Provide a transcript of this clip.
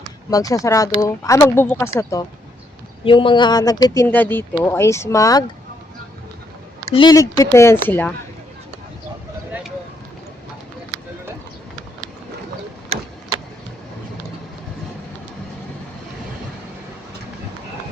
Magsasarado, magbubukas na to. Yung mga nagtitinda dito ay liligpit na yan sila.